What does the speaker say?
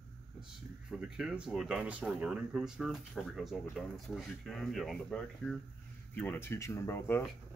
Let's see, for the kids, a little dinosaur learning poster. Probably has all the dinosaurs you can. Yeah, on the back here, if you want to teach them about that.